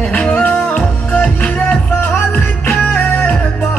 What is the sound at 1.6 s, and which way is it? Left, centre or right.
Music, left.